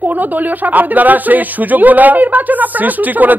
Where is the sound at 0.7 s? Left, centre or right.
Right.